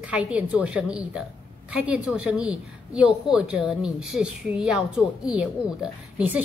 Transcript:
开店做生意的，开店做生意，又或者你是需要做业务的，你是。